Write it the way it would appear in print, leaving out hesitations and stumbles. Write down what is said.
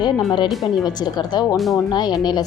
நம்ம ரெடி பண்ணி வச்சுருக்கிறத ஒன்று ஒன்றா எண்ணெயில்.